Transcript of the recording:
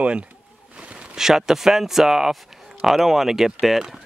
Shut the fence off. I don't want to get bit.